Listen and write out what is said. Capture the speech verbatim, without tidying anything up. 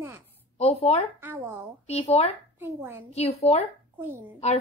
Nest. O for? Owl. P for? Penguin. Q for? Queen. R.